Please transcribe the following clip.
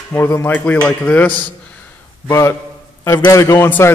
More than likely like this. But I've got to go inside.